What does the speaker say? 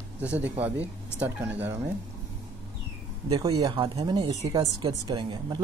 जैसे देखो अभी स्टार्ट करने जा रहा हूँ मैं। देखो ये हाथ है, मैंने इसी का स्केच करेंगे, मतलब।